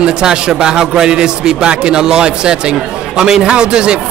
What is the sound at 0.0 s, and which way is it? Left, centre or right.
A man's voice, centre.